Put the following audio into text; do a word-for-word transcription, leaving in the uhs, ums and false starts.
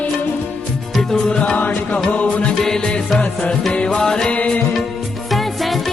फितूर आणिक होऊन गेले सळसळते वारे. सळसळते.